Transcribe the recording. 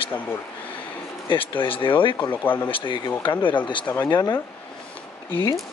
Estambul. Esto es de hoy, con lo cual no me estoy equivocando, era el de esta mañana. Y